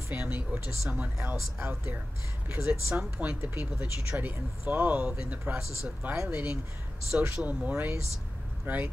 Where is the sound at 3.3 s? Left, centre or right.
Right.